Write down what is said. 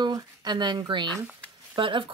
and then green. But of